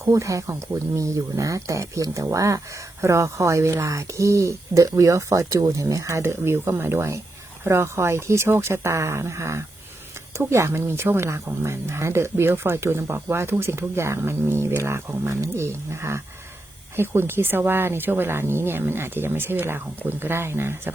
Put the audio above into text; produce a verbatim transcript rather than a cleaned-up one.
คู่แท้ของคุณมีอยู่นะ แต่เพียงแต่ว่ารอคอยเวลาที่ The Wheel of Fortune เห็นไหมคะ The Wheel ก็มาด้วย รอคอยที่โชคชะตานะคะ ทุกอย่างมันมีช่วงเวลาของมันนะคะ The Wheel of Fortune บอกว่าทุกสิ่งทุกอย่างมันมีเวลาของมันนั่นเองนะคะ ให้คุณคิดซะว่าในช่วงเวลานี้เนี่ยมันอาจจะยังไม่ใช่เวลาของคุณก็ได้นะ